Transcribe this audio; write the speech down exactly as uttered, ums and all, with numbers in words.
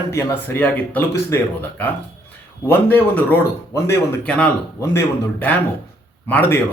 ಗ್ಯಾರಂಟಿಯನ್ನು ಸರಿಯಾಗಿ ತಲುಪಿಸದೇ ಇರೋದಕ್ಕ, ಒಂದೇ ಒಂದು ರೋಡು, ಒಂದೇ ಒಂದು ಕೆನಾಲು, ಒಂದೇ ಒಂದು ಡ್ಯಾಮು ಮಾಡದೇ ಇರೋ.